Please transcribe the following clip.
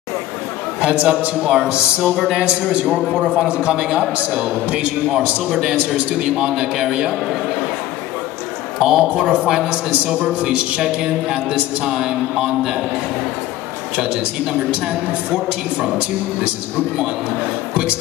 Heads up to our silver dancers, your quarterfinals are coming up, so paging our silver dancers to the on-deck area. All quarterfinalists in silver, please check in at this time on deck. Judges, heat number 10, 14 from 2. This is group 1. Quick.